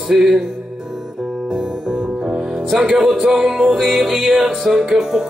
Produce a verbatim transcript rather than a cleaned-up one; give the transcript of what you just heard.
Sans cœur autant mourir hier, sans cœur pour.